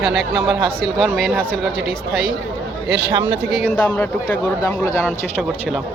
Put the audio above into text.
এখানে 1 নম্বর হাসিল ঘর, মেইন হাসিল ঘর যেটি স্থায়ী, এর সামনে থেকে কিন্তু আমরা টুকটাক গরুর দামগুলো জানানোর চেষ্টা করছিলাম।